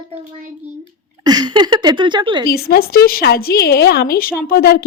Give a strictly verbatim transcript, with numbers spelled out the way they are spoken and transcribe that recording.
তোমার তেঁতুল chocolate. Christmas tree সাজিয়ে আমি সম্পদ আর।